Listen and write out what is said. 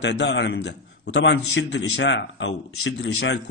بتاع ده أعلى من ده. وطبعا شده الاشعاع أو شده الاشعاع.